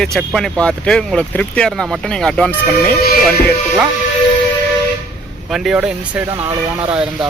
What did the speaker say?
Check பண்ணி பார்த்துட்டு உங்களுக்கு திருப்தியாக இருந்தால் மட்டும் நீங்கள் அட்வான்ஸ் பண்ணி வண்டி எடுத்துக்கலாம். வண்டியோட இன்சைடும் 4 ஓனராக இருந்தாலும்.